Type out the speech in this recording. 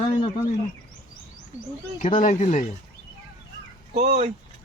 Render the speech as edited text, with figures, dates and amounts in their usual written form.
কেটা ল্যাংটি লে? কই?